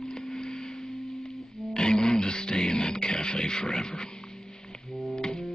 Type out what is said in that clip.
And he wanted to stay in that cafe forever.